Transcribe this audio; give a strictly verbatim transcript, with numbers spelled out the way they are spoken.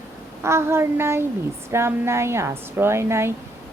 আহার নাই, বিশ্রাম নাই, আশ্রয় নাই।